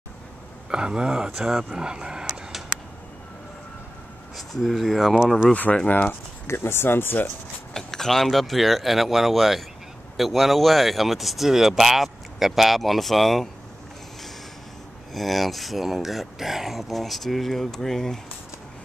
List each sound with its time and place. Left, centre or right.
0.7 s speech: centre
1.7 s speech: centre
4.4 s speech: centre
5.5 s speech: left
6.4 s speech: left
7.7 s speech: centre
15.1 s speech: centre